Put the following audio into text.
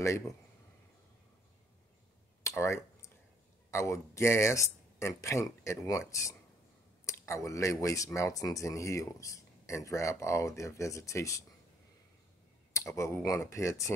Labor. All right. I will gas and paint at once. I will lay waste mountains and hills and dry up all their vegetation. But we want to pay attention.